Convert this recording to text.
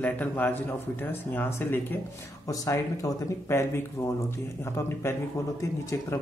Lateral margin of uterus यहाँ से लेके और साइड में क्या होता है, अपनी पेल्विक वॉल होती है। यहाँ पर अपनी पेल्विक वॉल होती है, नीचे की तरफ।